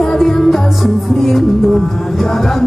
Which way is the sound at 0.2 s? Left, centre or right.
Centre.